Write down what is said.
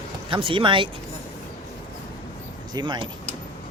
ทำสีใหม่ สีใหม่